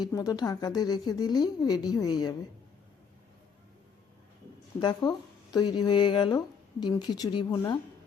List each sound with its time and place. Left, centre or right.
0.0 s a woman's voice: centre
4.8 s a woman's voice: centre